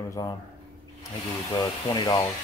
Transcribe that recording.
Amazon. I think it was $20.